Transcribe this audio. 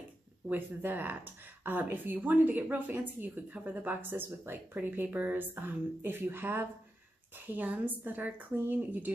With that, if you wanted to get real fancy, you could cover the boxes with like pretty papers. If you have cans that are clean, you do